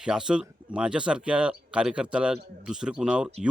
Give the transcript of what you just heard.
हे असं माझ्यासारख्या कार्यकर्त्याला दुसरं कुणावर येऊ.